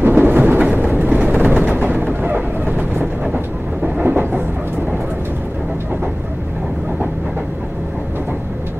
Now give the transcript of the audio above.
(no speech)